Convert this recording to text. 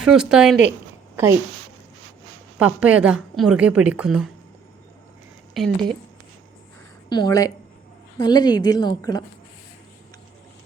ഉസ്താദിന്റെ കൈ പപ്പയതാ മുറുകെ പിടിക്കുന്നു. എന്റെ മോളെ നല്ല രീതിയിൽ നോക്കണം.